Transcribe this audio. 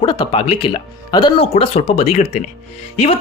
ಕೂಡ ತಪ್ಪಾಗ್ಲಿಕ್ಕಿಲ್ಲ. ಅದನ್ನು ಕೂಡ ಸ್ವಲ್ಪ ಬದಿಗಿಡ್ತೇನೆ. ಇವತ್ತು.